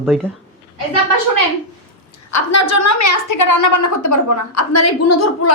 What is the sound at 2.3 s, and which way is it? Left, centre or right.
A woman's voice, left.